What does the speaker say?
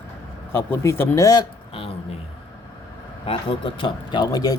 ขอบคุณพี่สมนึกอ้าวนี่ พระเขาก็ชอบจองมาเยอะ